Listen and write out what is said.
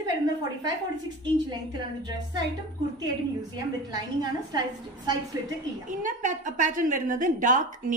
വരുന്നത് 45-46 inch ലെങ്ത്തിലാണ്. ഡ്രസ്സായിട്ടും കുർത്തിയായിട്ടും use ചെയ്യാം. With lining ആണ്, സൈഡ് സ്ലിറ്റ് ഇല്ല. ഇന്ന പാറ്റേൺ വരുന്നത് ഡാർക്ക്.